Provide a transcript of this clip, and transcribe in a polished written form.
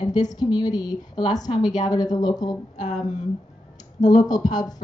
And this community, the last time we gathered at the local pub.